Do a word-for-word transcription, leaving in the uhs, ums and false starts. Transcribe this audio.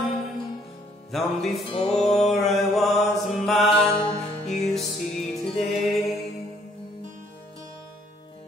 Long before I was a man you see today.